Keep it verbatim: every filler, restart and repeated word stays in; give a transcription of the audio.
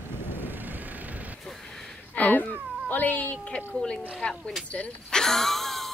Um, Ollie kept calling the cat Winston.